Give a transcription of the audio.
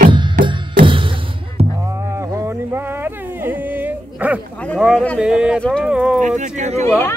हो नि मारी घर मेरो चिरुवा।